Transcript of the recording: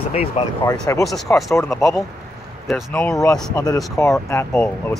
Amazed by the car. He said, what's this car stored in the bubble? There's no rust under this car at all. It was